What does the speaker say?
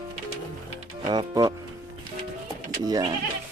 Opo. Yan.